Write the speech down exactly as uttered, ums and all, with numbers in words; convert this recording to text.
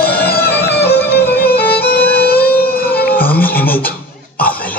ಆಮೇಲೆ ಏನಾಯ್ತು? ಆಮೇಲೆ.